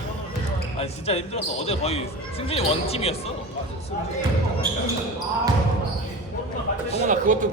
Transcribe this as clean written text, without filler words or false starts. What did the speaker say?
아니 진짜 힘들었어. 어제 거의 승준이 one team이었어. 성훈아, 그것도.